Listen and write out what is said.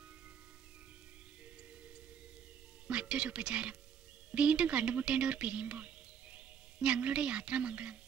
മറ്റൊരു ഉപചാരം. വീണ്ടും കണ്ടുമുട്ടേണ്ടവർ പിരിയുമ്പോൾ ഞങ്ങളുടെ യാത്രാമംഗളം.